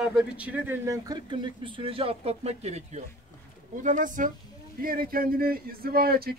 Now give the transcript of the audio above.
Bir çile denilen 40 günlük bir süreci atlatmak gerekiyor. Bu da nasıl? Bir yere kendini izdivaya çekip.